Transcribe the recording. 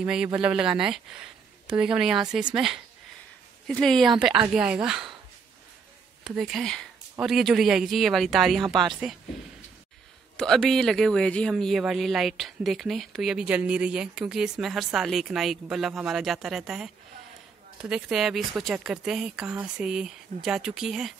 मैं ये बल्ब लगाना है। तो देखिए हमने यहाँ से इसमें, इसलिए ये यहाँ पे आगे आएगा। तो देखें, और ये जुड़ी जाएगी जी ये वाली तार यहाँ पार से। तो अभी लगे हुए हैं जी हम ये वाली लाइट देखने, तो ये अभी जल नहीं रही है क्योंकि इसमें हर साल एक ना एक बल्ब हमारा जाता रहता है। तो देखते हैं अभी इसको चेक करते हैं कहाँ से ये जा चुकी है।